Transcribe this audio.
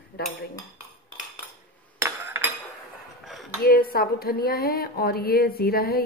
डाल रही हूँ। ये साबुत धनिया है और ये ज़ीरा है।